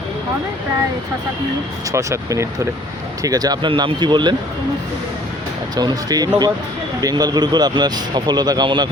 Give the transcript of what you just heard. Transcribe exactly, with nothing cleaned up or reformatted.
হবে প্রায় ছ সাত মিনিট। ছ সাত মিনিট ধরে। ঠিক আছে, আপনার নাম কি বললেন? আচ্ছা, অনুশ্রী। ধন্যবাদ। বেঙ্গল গুরুকুল আপনার সফলতা কামনা।